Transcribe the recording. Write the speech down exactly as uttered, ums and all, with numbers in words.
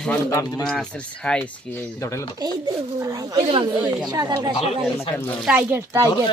মাছের সাইজ কি এই যে। এই দেখো, সকাল সকাল। Tiger tiger.